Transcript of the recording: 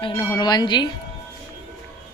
এখানে হনুমানজি।